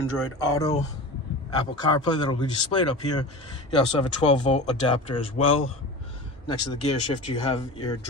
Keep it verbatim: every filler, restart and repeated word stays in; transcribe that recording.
Android Auto, Apple CarPlay that'll be displayed up here. You also have a twelve volt adapter as well. Next to the gear shift, you have your